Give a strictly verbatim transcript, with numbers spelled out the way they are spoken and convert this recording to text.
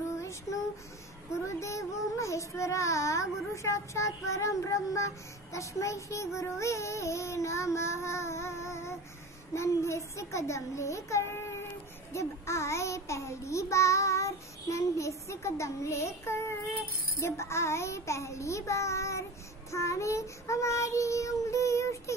विष्णु गुरुदेवो महेश्वरा, गुरु साक्षात परम ब्रह्म तस्मै श्री गुरुवे नमः। नन्हे से कदम लेकर जब आए पहली बार, नन्हे से कदम लेकर जब आए पहली बार, थामे हमारी उंगली।